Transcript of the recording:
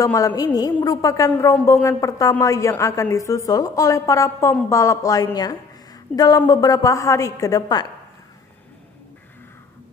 Malam ini merupakan rombongan pertama yang akan disusul oleh para pembalap lainnya dalam beberapa hari ke depan.